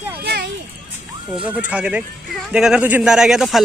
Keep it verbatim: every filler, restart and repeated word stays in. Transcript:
क्या है ये? होगा कुछ खा के देख। देख अगर तू जिंदा रह गया तो फल।